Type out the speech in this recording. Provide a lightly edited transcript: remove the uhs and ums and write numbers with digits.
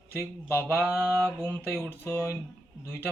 ঠিক বাবা ঘুম থেকে উঠছইন 2টা।